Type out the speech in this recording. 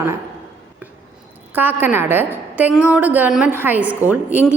Kakkanad Thengode government high school.